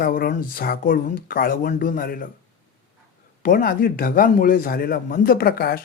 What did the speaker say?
वातावरण झाकोळून काळवंडून आलेलं. पण आधी ढगांमुळे झालेला मंद प्रकाश.